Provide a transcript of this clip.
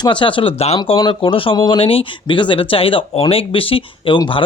মাছের আসলে দাম কমানোর কোনো সম্ভাবনা নেই, because এটার চাহিদা অনেক বেশি এবং ভারত।